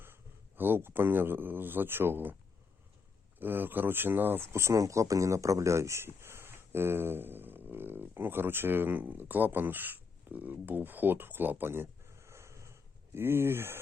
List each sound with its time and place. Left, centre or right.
0.0 s speech: right
3.3 s speech: right
4.5 s speech: right
13.1 s speech: right